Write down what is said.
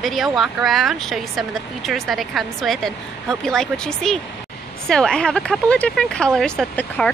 Video walk around, show you some of the features that it comes with, and hope you like what you see. So I have a couple of different colors that the car